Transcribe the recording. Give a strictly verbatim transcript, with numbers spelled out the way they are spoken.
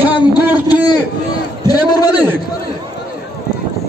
Кангурти Темурмалик.